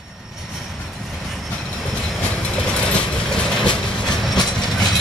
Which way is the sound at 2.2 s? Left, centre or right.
Centre.